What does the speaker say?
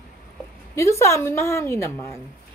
Dito sa amin, mahangin naman.